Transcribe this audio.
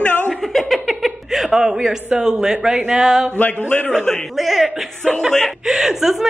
No. Oh, we are so lit right now. Like literally. Lit. So lit. So this is my